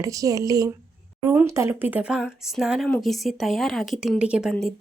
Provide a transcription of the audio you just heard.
ನಡಿಗೆಯಲ್ಲಿ room ತಲುಪಿದವ ಸ್ನಾನ ಮುಗಿಸಿ ತಯಾರಾಗಿ ತಿಂಡಿಗೆ ಬಂದಿದ್ದ.